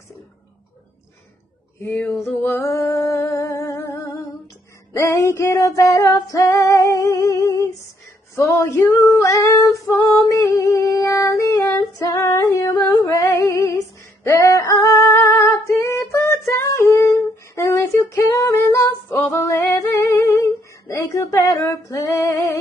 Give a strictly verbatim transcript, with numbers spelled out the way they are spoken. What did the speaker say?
Heal the world, make it a better place for you and for me and the entire human race. There are people dying, and if you care enough for the living, make a better place.